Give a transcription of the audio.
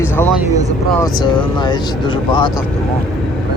Галонів я заправив, це навіть дуже багато, тому.